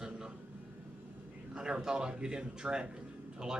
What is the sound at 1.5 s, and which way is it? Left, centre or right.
A man's voice, right.